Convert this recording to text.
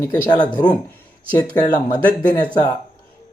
निकषाला धरून शेतकऱ्याला मदत देण्याचा.